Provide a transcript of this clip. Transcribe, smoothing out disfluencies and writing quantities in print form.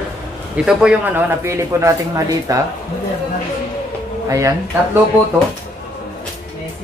Ito po yung ano, napili po nating malita. Ayan, tatlo po to.